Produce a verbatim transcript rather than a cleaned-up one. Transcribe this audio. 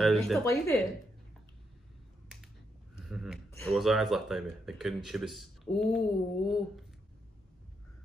ريحته طيبة. هو صح صح طيبة، ذكرني شبس. اوه.